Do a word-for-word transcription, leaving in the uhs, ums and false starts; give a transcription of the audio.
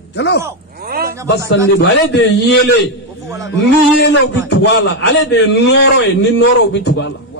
Basani don, ale de ye yeelen ni yeelenw bɛ tugu a la, ale de ye nɔɔrɔ ye ni nɔɔrɔw bɛ tugu a la.